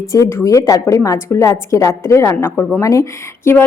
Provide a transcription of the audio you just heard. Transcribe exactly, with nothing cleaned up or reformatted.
ধুয়ে তারপরে মাছগুলো আজকে রাত্রে রান্না করব। মানে কি বল।